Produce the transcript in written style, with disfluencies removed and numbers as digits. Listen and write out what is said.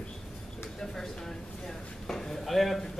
The first one, yeah. I have to.